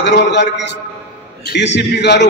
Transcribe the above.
అగర్వాల్ గారికి, డీసీపీ గారు.